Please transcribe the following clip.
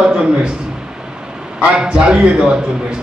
জন্য এসেছি, আর জ্বালিয়ে দেওয়ার জন্য এসেছি।